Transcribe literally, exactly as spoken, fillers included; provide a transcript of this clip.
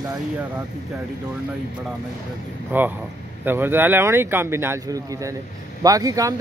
लाई या राती दिहाड़ी दौड़ना ही बढ़ाना ही। हाँ हाँ जबरदस्त। हले हुण ही काम भी नाल शुरू कीता ने, बाकी काम।